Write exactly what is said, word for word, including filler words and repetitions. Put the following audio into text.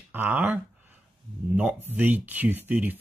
R, not the Q thirty-five.